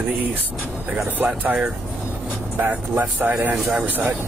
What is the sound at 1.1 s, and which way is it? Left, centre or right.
Speech, right.